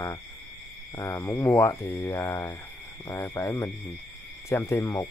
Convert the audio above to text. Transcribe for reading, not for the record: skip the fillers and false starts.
muốn mua thì phải mình xem thêm một.